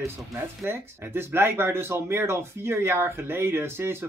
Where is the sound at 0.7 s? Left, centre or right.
Right.